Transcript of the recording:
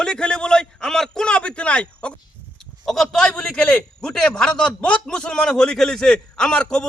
হোলী খেলিবলৈ আমাৰ কোনো আপত্তি নাই। অকল তই বুলি খেলে গোটেই ভাৰতত বহুত মুছলমানে হোলী খেলিছে, আমাৰ ক'ব।